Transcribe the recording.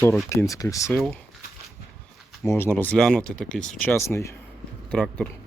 40 кінських сил. Можна розглянути такий сучасний трактор.